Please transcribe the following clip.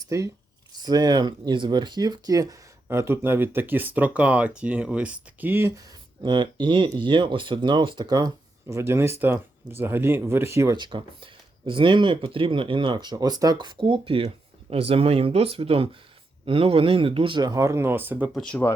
Це із верхівки. Тут навіть такі строкаті листки. І є ось одна ось така водяниста взагалі верхівочка. З ними потрібно інакше. Ось так вкупі, за моїм досвідом, ну, вони не дуже гарно себе почувають.